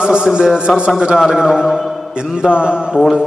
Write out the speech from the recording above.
RSSന്റെ സർസംഘചാലകനോ എന്താ റോള്?